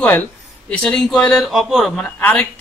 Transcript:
কয়েলের অপর মানে আরেক।